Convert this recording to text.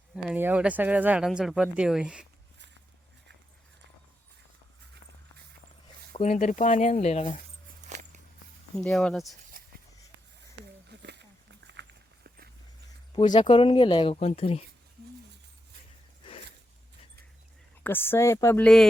आणि एवढ्या सगळ्या झाडांझुडपात देव आहे. कोणीतरी पाणी आणलंय का देवालाच? पूजा करून गेलाय का कोणतरी? कसं आहे पब्लिक?